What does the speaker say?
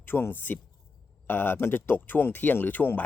ช่วง10มันจะตกช่วงเที่ยงหรือช่วงบ่าย